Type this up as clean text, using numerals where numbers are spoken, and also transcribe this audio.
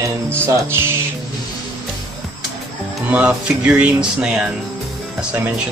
And such. Mga figurines na yan, as I mentioned.